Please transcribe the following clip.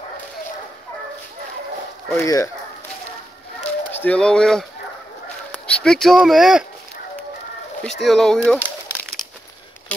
Where he at? Still over here? Speak to him, man. He's still over here.